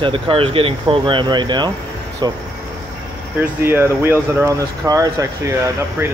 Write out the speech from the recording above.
The car is getting programmed right now. So here's the wheels that are on this car. It's actually an upgraded